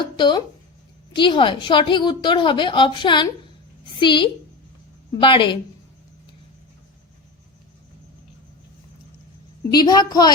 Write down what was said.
তো কি হয়? সঠিক উত্তর হবে অপশান সি, বাড়ে। বিভাগ খ।